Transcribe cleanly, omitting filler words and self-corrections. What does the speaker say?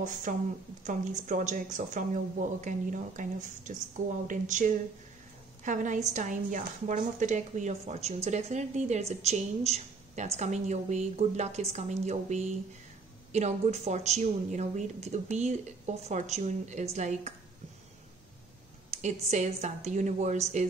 From these projects or from your work, and, you know, kind of just go out and chill, have a nice time. Yeah, bottom of the deck, Wheel of Fortune. So definitely there's a change that's coming your way. Good luck is coming your way. You know, good fortune, you know, the Wheel of Fortune is like, it says that the universe